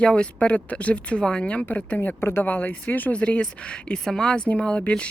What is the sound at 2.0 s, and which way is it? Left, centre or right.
Speech, left.